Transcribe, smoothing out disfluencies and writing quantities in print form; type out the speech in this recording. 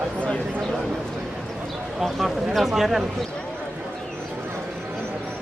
Pankartı biraz gerelim.